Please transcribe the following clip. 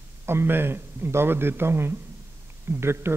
अब मैं दावत देता हूँ डायरेक्टर।